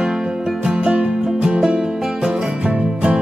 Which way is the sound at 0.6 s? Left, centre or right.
Centre.